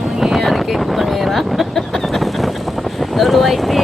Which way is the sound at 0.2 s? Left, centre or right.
Centre.